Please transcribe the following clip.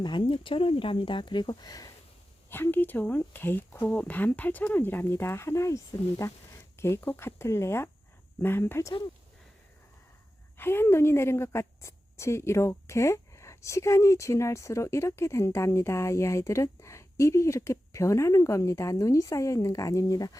16,000원이랍니다. 그리고 향기 좋은 게이코 18,000원이랍니다. 하나 있습니다. 게이코 카틀레야 18,000원. 하얀 눈이 내린 것 같이 이렇게 시간이 지날수록 이렇게 된답니다. 이 아이들은 잎이 이렇게 변하는 겁니다. 눈이 쌓여 있는 거 아닙니다.